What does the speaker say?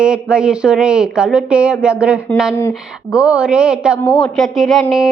त्वयि सुरे खलु ते व्यगृह्णन् घोरे तमोचतिरणे.